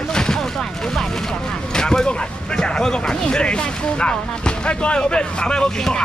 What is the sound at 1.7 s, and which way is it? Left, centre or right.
Speech, centre.